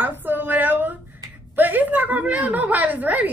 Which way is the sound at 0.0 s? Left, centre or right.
Right.